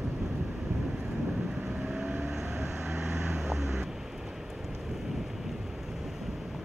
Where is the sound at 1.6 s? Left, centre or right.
Centre.